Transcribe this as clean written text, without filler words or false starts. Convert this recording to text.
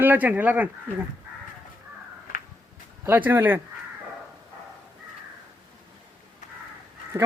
ఇలా వచ్చండి, ఇలా రండి, అలా వచ్చిన మెల్లగా. ఇంకా.